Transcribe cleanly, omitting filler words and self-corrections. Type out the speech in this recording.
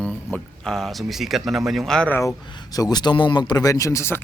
Sumisikat na naman yung araw. So gusto mong mag-prevention sa sakit.